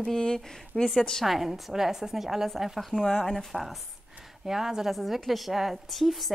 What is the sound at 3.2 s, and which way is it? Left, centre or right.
Speech, centre.